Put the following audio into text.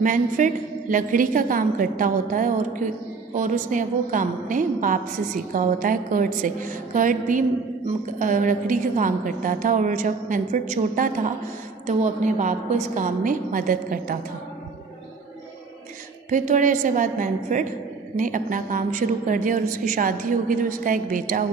Manfred लकड़ी का काम करता होता है और उसने वो काम अपने बाप से सीखा होता है, कर्ट से। कर्ट भी लकड़ी का काम करता था और जब मैनफ्रेड छोटा था तो वो अपने बाप को इस काम में मदद करता था। फिर थोड़े अरसे बाद मैनफ्रेड ने अपना काम शुरू कर दिया और उसकी शादी हो गई तो उसका एक बेटा।